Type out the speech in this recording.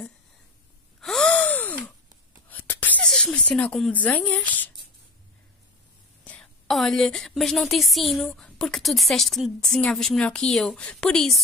Tu precisas me ensinar como desenhas? Olha, mas não te ensino, porque tu disseste que desenhavas melhor que eu. Por isso.